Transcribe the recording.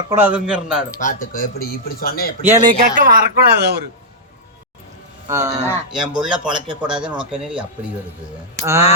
வரக்கூடாதுங்கிற நாடு. பாத்துக்கோ, எப்படி இப்படி சொன்னேன் எப்படி? என்னை கேட்க வரக்கூடாது அவரு. என் புள்ள பொழைக்க கூடாதுன்னு உனக்கு என்னடி அப்படி வருது?